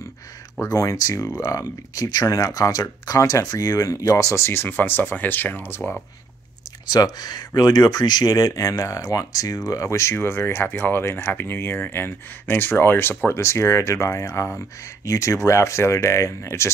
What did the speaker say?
We're going to keep churning out content for you, and you'll also see some fun stuff on his channel as well. So really do appreciate it, and I want to wish you a very happy holiday and a happy new year, and thanks for all your support this year. I did my YouTube Wrapped the other day, and it just